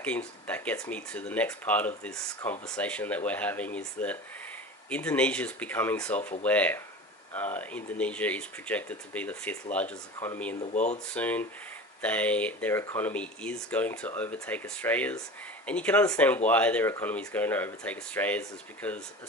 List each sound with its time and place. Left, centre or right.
0.5 s speech: centre
10.6 s speech: left
11.1 s speech: centre